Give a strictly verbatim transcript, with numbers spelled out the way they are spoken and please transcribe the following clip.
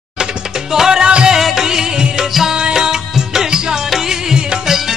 तोरा वे गिर काया निशानी।